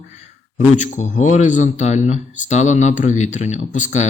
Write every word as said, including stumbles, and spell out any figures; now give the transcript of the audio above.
Ручку горизонтально, стала на провітрювання. Опускаю.